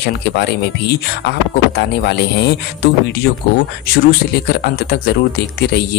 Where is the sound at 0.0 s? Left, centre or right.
Left.